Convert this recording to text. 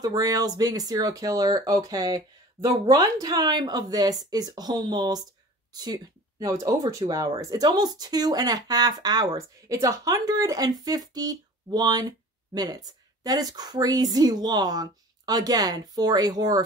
The rails, being a serial killer, okay. The runtime of this is almost it's over 2 hours. It's almost 2.5 hours. It's 151 minutes. That is crazy long, again, for a horror.